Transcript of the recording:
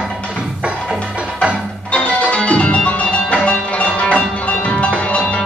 (no speech)